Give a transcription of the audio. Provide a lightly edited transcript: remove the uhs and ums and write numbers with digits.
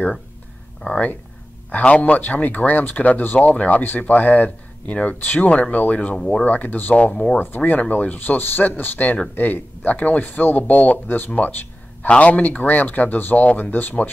All right, how many grams could I dissolve in there? Obviously, if I had, 200 milliliters of water, I could dissolve more, or 300 milliliters. So it's setting the standard. Hey, I can only fill the bowl up this much. How many grams can I dissolve in this much